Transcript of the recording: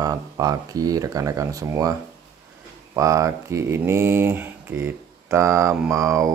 Pagi rekan-rekan semua. Pagi ini kita mau